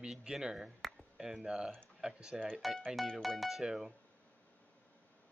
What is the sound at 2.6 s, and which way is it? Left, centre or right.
Speech, centre.